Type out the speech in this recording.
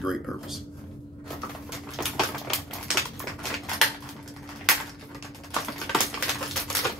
Great purpose.